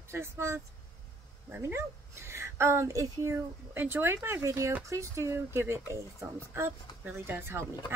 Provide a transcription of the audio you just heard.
This month, let me know. If you enjoyed my video, please do give it a thumbs up. It really does help me